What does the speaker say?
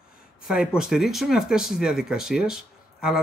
Θα υποστηρίξουμε αυτές τις διαδικασίες, αλλά